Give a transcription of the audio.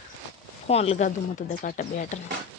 Phone लगा दूं मैं तो देखा अठे बैठ।